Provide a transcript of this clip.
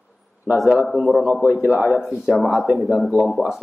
Nazalat tumurun apa ikilah ayat fi jama'atin di dalam kelompok.